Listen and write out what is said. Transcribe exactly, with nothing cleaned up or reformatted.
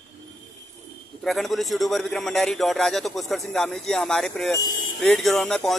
Uttarakhand police YouTuber Vikram Bhandari dot राजा। तो पुष्कर सिंह धामी जी हमारे parade ground में पहुंच।